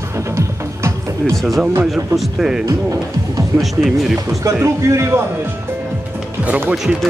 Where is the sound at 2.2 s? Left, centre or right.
Centre.